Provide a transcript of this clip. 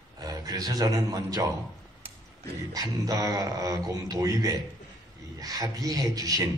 그래서 저는 먼저 이 판다곰 도입에 합의해 주신.